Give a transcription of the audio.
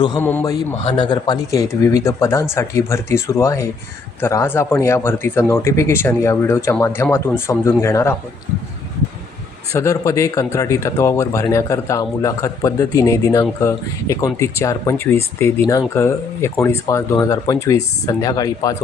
बृहमुंबई महानगरपालिकेत विविध पदांसाठी भरती सुरू आहे. तर आज आपण या भरतीचं नोटिफिकेशन या व्हिडिओच्या माध्यमातून समजून घेणार आहोत. सदर पदे कंत्राटी तत्वावर भरण्याकरता मुलाखत पद्धतीने दिनांक 29/4/25 ते दिनांक 19/5/2025 संध्याकाळी 5.